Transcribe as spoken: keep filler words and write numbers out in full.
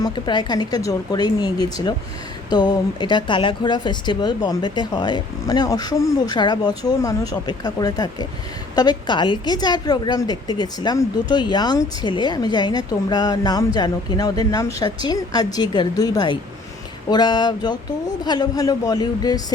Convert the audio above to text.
আমাকে প্রায় খানিকটা জোর করেই নিয়ে গিয়েছিল। তো এটা কালাঘোড়া ফেস্টিভ্যাল বম্বেতে হয়, মানে অসম্ভব, সারা বছর মানুষ অপেক্ষা করে থাকে। তবে কালকে যার প্রোগ্রাম দেখতে গেছিলাম, দুটো ইয়াং ছেলে, আমি জানি না তোমরা নাম জানো কি না, ওদের নাম সচিন আর জিগর, দুই ভাই। ওরা যত ভালো ভালো বলিউডের।